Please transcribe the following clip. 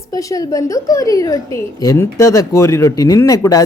Special ಬಂದು ಕೋರಿ ರೊಟ್ಟಿ. ಎಂತದ ಕೋರಿ ರೊಟ್ಟಿ? ನಿನ್ನೆ ಕೂಡ.